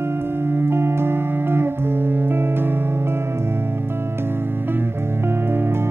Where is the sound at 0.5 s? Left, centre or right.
Right.